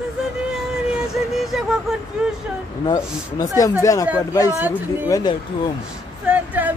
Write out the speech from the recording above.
Sasa ni wewe niachanisha kwa confusion. Unasikia mzee anakuadvise rudi uende tu home. Sasa.